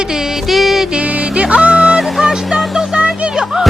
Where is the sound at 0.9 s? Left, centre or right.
Right.